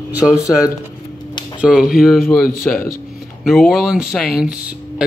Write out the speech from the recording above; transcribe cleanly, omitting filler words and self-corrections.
So here's what it says. New Orleans Saints.